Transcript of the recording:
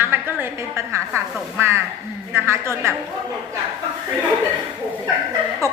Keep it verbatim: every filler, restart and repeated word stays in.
มันก็เลยเป็นปัญหาสะสมมานะคะ จนแบบ